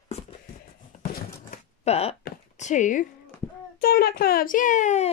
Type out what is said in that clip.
But two Diamond Art Clubs, yay!